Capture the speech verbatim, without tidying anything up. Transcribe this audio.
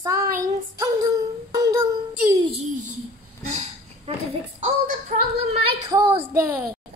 Signs. Tung tung tung tung. G G G. Now to fix all the problem I caused there.